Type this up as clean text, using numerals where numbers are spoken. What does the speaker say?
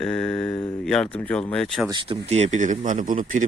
yardımcı olmaya çalıştım diyebilirim. Hani bunu prim